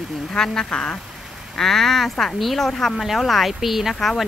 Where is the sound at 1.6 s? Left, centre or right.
Centre.